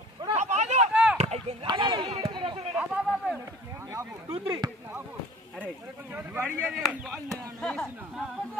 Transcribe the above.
2-3. అరే.